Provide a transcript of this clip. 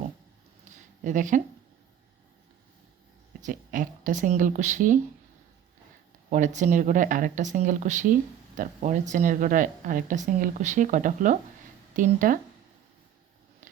এই দেখেন, যে একটা সিঙ্গেল কুশি, পরের চেনের গোড়ায় আরেকটা সিঙ্গেল কুশি, তারপরের চেনের গোড়ায় আরেকটা সিঙ্গেল কুশি, কয়টা হলো? তিনটা।